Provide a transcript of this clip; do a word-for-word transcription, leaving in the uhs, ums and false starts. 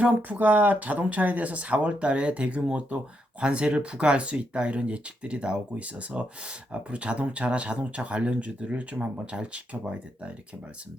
트럼프가 자동차에 대해서 사월 달에 대규모 또 관세를 부과할 수 있다, 이런 예측들이 나오고 있어서 앞으로 자동차나 자동차 관련주들을 좀 한번 잘 지켜봐야 됐다, 이렇게 말씀.